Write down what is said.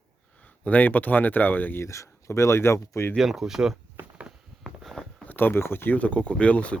До неї батога не треба, як їдеш. Кобила йде в поєдинку, все. Хто би хотів таку кобилу собі.